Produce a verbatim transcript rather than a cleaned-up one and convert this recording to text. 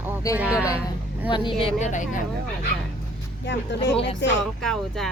ออก เลขตัวใดนะงวดนี้เลขตัวใดค่ะ จ้ะ ย้ำตัวเลข หก นะเจ๊ สองเก้าจ้ะ